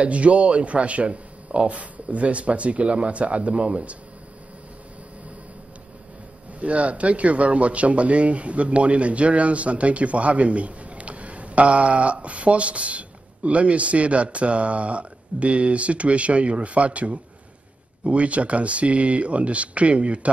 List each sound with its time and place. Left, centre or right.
0.0 s a man's voice: right
6.6 s a man's voice: right